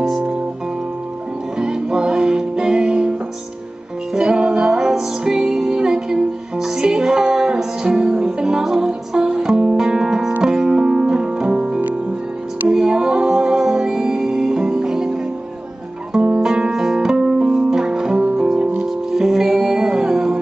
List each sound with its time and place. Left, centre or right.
1.6 s music: centre
16.3 s music: centre
19.1 s music: centre